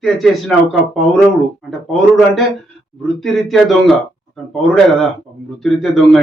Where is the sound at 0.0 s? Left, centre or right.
Centre.